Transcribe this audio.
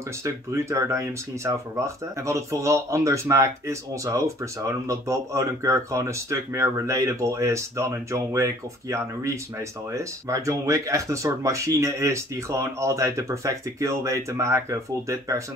Een stuk bruter dan je misschien zou verwachten. En wat het vooral anders maakt is onze hoofdpersoon, omdat Bob Odenkirk gewoon een stuk meer relatable is dan een John Wick of Keanu Reeves meestal is. Waar John Wick echt een soort machine is die gewoon altijd de perfecte kill weet te maken, voelt dit personage